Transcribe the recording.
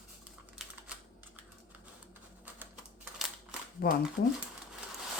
В банку.